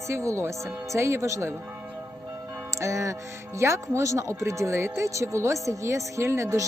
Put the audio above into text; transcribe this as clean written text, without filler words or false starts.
Волосся. Це є важливо. Як можна оприділити, чи волосся є схильне до